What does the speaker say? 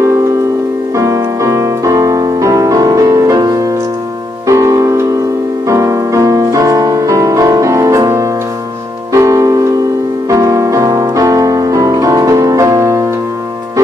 (no speech)